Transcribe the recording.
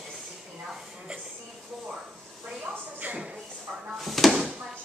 Seeping up through the sea floor. But he also said the leaks are not much.